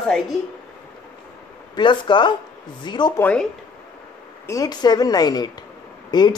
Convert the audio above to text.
आएगी प्लस का 0.8798।